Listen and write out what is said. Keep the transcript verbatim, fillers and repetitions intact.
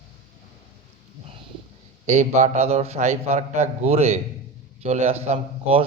এই বাটাজোর শাহী পার্কটা ঘুরে চলে আসলাম। কস।